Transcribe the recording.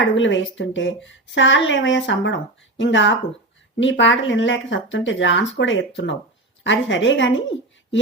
అడుగులు వేస్తుంటే, సాలేవయ్యా సంబడం, ఇంగాపు, నీ పాటలు వినలేక సత్తుంటే జాన్స్ కూడా ఎత్తున్నావు. అది సరే గాని.